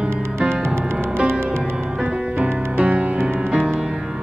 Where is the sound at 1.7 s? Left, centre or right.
Centre.